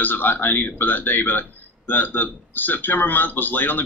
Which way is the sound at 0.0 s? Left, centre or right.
Left.